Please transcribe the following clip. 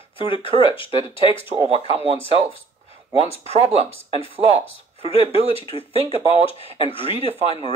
Through the courage that it takes to overcome oneself, one's problems and flaws, through the ability to think about and redefine